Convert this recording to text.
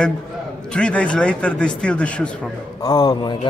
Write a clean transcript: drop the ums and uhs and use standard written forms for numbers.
And 3 days later, they steal the shoes from me. Oh my God.